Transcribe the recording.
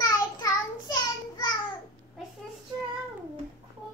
唐三藏，我是孙悟空。